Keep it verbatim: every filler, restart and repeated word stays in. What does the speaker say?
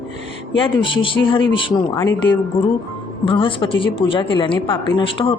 या दिवशी श्रीहरी विष्णू आणि देव गुरु बृहस्पतीची पूजा केल्याने पापे नष्ट होतात.